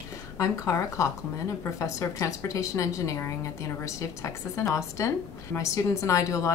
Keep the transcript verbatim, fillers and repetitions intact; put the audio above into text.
I'm Kara Kockelman, a professor of transportation engineering at the University of Texas in Austin. My students and I do a lot